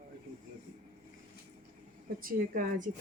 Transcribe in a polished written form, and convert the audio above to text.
પછી એક આ હજી.